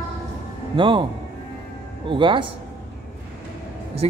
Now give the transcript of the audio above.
No. Ugas? Sige.